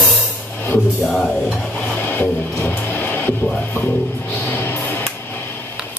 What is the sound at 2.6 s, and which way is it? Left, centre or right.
Speech, left.